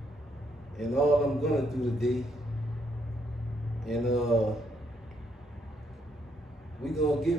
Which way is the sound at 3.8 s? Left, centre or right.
Centre.